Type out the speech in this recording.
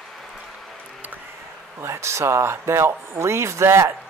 Let's now leave that.